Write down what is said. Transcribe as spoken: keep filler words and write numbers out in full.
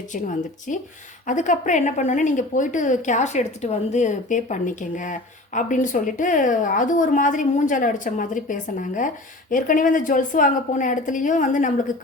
வந்துடுச்சு. அதுக்கப்புறம் என்ன பண்ணோன்னா, நீங்கள் போயிட்டு கேஷ் எடுத்துகிட்டு வந்து பே பண்ணிக்கங்க அப்படின்னு சொல்லிட்டு அது ஒரு மாதிரி மூஞ்சால அடித்த மாதிரி பேசினாங்க. ஏற்கனவே அந்த ஜுவல்ஸ் வாங்க போன இடத்துலையும் வந்து நம்மளுக்கு.